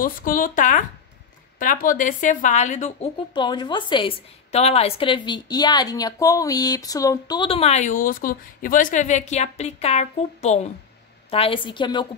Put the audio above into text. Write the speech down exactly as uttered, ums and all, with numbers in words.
Maiúsculo, tá? Pra poder ser válido o cupom de vocês. Então, olha lá, escrevi Yarinha com Y, tudo maiúsculo, e vou escrever aqui aplicar cupom, tá? Esse aqui é meu cupom.